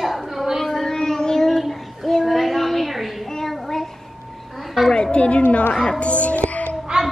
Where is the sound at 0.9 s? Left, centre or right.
Centre.